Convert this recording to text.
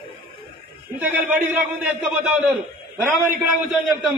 ఇంతకెళ్ళి బయటికి రాకముందే ఎత్తుకపోతా ఉన్నారు. బరాబర్ ఇక్కడ కూర్చొని చెప్తాం.